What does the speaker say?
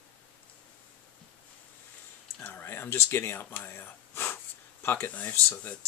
Alright, I'm just getting out my pocket knife so that